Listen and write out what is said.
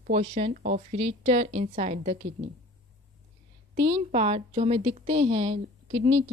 Portion of ureter inside the kidney. तीन part जो हमें दिखते हैं किडनी की।